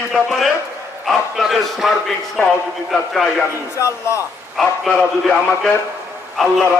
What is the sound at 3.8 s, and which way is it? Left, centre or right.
Speech, left.